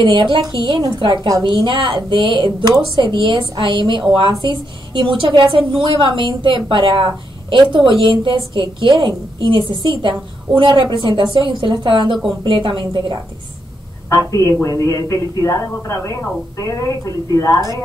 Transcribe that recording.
Tenerla aquí en nuestra cabina de 1210 AM Oasis y muchas gracias nuevamente para estos oyentes que quieren y necesitan una representación y usted la está dando completamente gratis. Así es, Wendy. Felicidades otra vez a ustedes, felicidades.